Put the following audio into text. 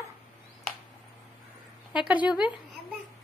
ఎక్కడ చూపి?